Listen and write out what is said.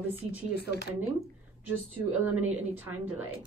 The CT is still pending, just to eliminate any time delay.